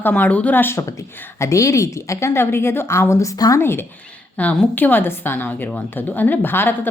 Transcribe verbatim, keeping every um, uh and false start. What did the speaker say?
ಮಾಡುವುದು ರಾಷ್ಟ್ರಪತಿ. ಅದೇ ರೀತಿ, ಯಾಕಂದರೆ ಅವರಿಗೆ ಅದು ಆ ಒಂದು ಸ್ಥಾನ ಇದೆ, ಮುಖ್ಯವಾದ ಸ್ಥಾನ ಆಗಿರುವಂಥದ್ದು. ಅಂದರೆ ಭಾರತದ.